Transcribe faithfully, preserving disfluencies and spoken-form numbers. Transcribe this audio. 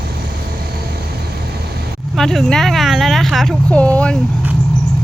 มาถึงหน้างานแล้วนะคะทุกคน